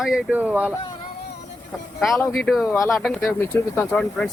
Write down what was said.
ఇటు వాళ్ళ కాలువకి ఇటు వాళ్ళ అడ్డం మీకు చూపిస్తాను చూడండి ఫ్రెండ్స్.